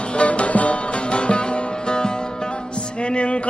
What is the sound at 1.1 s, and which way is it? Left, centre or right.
Music, left.